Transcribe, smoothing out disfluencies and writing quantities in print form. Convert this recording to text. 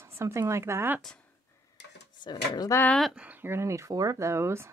Something like that. So there's that. You're going to need 4 of those.